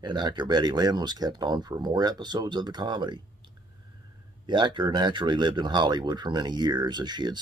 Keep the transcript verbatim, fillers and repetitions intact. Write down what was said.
And actor Betty Lynn was kept on for more episodes of the comedy. The actor naturally lived in Hollywood for many years, as she had